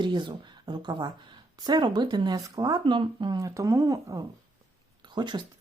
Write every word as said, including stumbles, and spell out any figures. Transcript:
Зрізу рукава. Це робити не складно, тому хочу.